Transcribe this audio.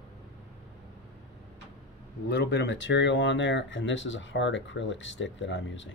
A little bit of material on there, and this is a hard acrylic stick that I'm using.